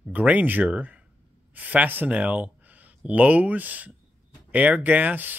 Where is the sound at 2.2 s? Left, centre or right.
Right.